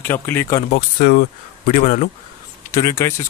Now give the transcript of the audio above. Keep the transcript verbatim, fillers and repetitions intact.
कि आपके लिए एक अनबॉक्स वीडियो बना लूँ। तो गाइस।